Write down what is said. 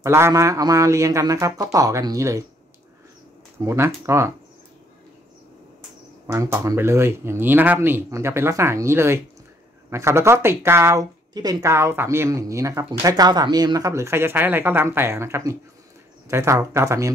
เวลามาเอามาเรียงกันนะครับ ก็ต่อกันอย่างนี้เลย สมมตินะก็ วางต่อกันไปเลยอย่างนี้นะครับ นี่มันจะเป็นลักษณะอย่างนี้เลย นะครับ แล้วก็ติดกาวที่เป็นกาว 3M อย่างนี้นะครับ ผมใช้กาว 3M นะครับ หรือใครจะใช้อะไรก็ตามแต่นะครับ นี่ ใช้กาว 3M.